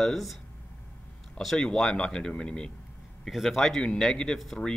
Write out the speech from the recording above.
I'll show you why I'm not going to do a mini-me. Because if I do negative 3